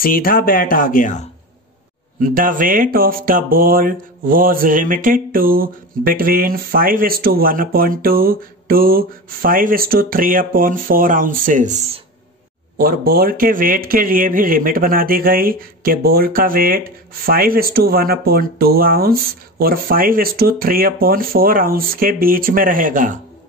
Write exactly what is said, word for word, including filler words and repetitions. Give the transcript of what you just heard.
सीधा बैट आ गया। The weight of the ball was limited to between five is to one upon two to five is to three upon four ounces. और ball के wait के लिए भी limit बना दी गई कि बॉल का weight five is to one upon two ounce और five is to three upon four ounce के बीच में रहेगा।